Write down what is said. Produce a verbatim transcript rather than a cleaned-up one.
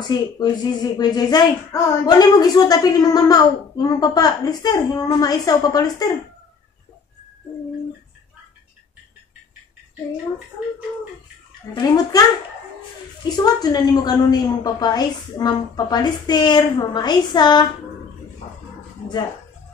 Si Kuya Zizi, Kuya Zayzay. Oh, Wala mo gisuot apil imong mama o imong papa Lister, imong mama Isa o papa Lister. Nakalimot ka? Isuwat jud na nimo kanon ni imong papa Is, mam, Papa Lister, Mama Isa. Ja.